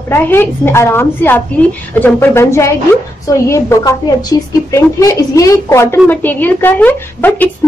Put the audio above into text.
कपड़ा है, इसमें आराम से आपकी जंपर बन जाएगी। सो ये काफी अच्छी इसकी प्रिंट है। ये कॉटन मटेरियल का है, बट it's